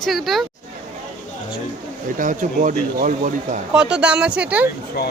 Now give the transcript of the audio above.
এটা? এটা হচ্ছে body, all body কাজ। কত দাম আছে এটা?